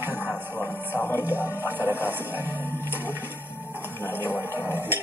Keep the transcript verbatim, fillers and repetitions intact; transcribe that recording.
Kasuwa samar da sadaka suna na neman taimako.